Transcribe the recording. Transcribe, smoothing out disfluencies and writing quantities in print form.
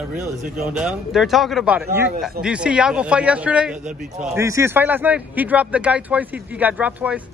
Real? Is it going down? They're talking about it. Do you see Yago fight yesterday? That'd be tough. Did you see his fight last night? He dropped the guy twice. He got dropped twice.